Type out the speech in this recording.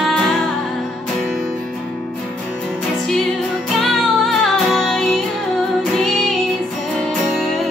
Guess you got what you deserve.